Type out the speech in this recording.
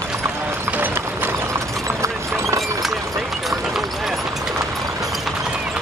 Come out of this damn t-shirt, I know that.